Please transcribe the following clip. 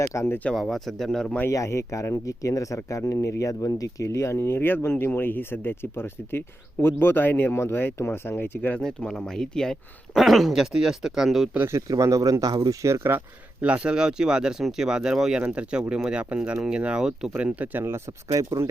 कांद्याच्या भावात सध्या नरमाई आहे, कारण की केंद्र सरकारने निर्यात बंदी केली आणि निर्यात बंदीमुळे ही सध्याची परिस्थिती उद्भवत आहे, निर्माण होत आहे. तुम्हाला सांगायची गरज नाही, तुम्हाला माहिती आहे. जास्तीत जास्त कांदा उत्पादक शेतकरी बांधवापर्यंत हा व्हिडिओ शेअर करा. लासलगावची बाजार समितीचे बाजारभाव यानंतरच्या व्हिडिओमध्ये आपण जाणून घेणार आहोत. तोपर्यंत चॅनलला सबस्क्राईब करून.